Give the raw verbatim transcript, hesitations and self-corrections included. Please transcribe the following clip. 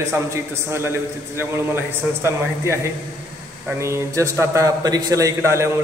आमची इथं सहल आले होते, त्याच्यामुळे मला हे संस्थान माहिती आहे. आणि जस्ट आता परीक्षेला इकडं आल्यामुळे.